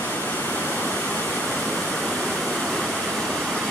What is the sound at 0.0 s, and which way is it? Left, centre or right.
Waterfall, left.